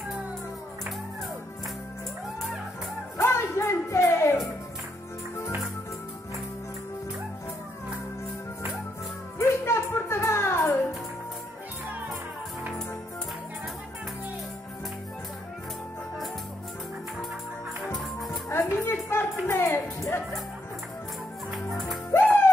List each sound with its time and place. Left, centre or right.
3.2 s music: left
9.5 s music: left
18.5 s music: left
22.1 s music: left